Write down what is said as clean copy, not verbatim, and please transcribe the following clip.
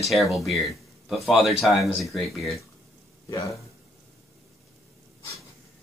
Terrible beard, but Father Time has a great beard. Yeah.